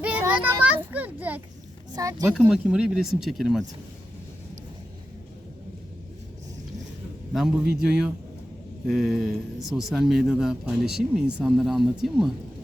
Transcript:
Biz de namaz kıldık. Bakın bakayım oraya, bir resim çekelim hadi. Ben bu videoyu sosyal medyada paylaşayım mı? İnsanlara anlatayım mı?